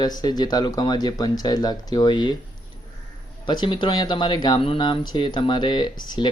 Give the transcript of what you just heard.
હશે, જે તાલુકામાં જે પંચાયત લાગતી હોય એ. પછી મિત્રો, અહીંયા તમારે ગામનું નામ છે એ તમારે સિલેક્ટ.